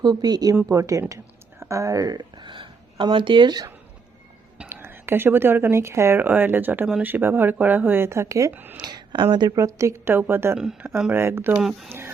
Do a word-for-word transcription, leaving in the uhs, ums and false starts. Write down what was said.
খুবই ইম্পর্টেন্ট। আর আমাদের কেশবতী organic hair অয়েলে জটামাংসী ব্যবহার করা হয়ে থাকে। আমাদের প্রত্যেকটা উপাদান আমরা একদম।